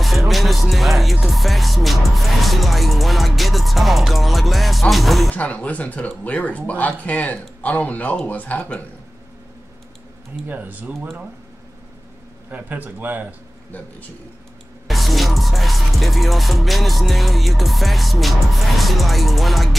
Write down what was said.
Some business, nigga, you can fax me. She like when I get the top gone like last week. I'm really trying to listen to the lyrics, but I can't. I don't know what's happening. He got a zoo with him. That Pentaglass. That bitch. If you on some business, nigga, you can fax me. She like when I get.